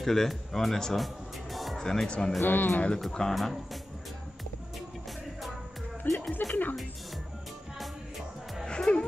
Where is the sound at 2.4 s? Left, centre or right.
Left.